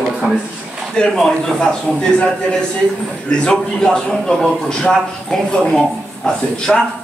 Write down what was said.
Votre investissement. Fidèlement et de façon désintéressée les obligations de votre charge conformément à cette charte.